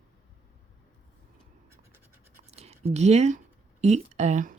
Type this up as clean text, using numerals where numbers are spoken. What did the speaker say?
G i E.